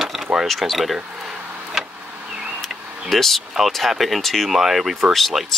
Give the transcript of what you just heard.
Wireless transmitter. This, I'll tap it into my reverse lights.